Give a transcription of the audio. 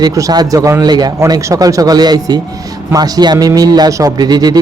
একটু সাহায্য করার লেগে অনেক সকাল সকালে আইছি। মাসি আমি মিল্লা সব রেডি টেডি।